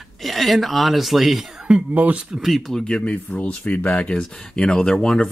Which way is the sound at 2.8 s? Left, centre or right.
Centre.